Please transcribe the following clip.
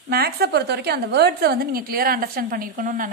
மேக்ஸை பொறுத்த வரைக்கும் அந்த வேர்ட்ஸை வந்து நீங்கள் கிளியராக அண்டர்ஸ்டாண்ட் பண்ணியிருக்கணும்னு நான்.